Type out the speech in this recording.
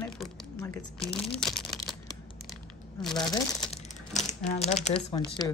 Like it's bees. I love it. And I love this one too.